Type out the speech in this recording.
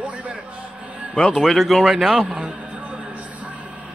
Well, the way they're going right now,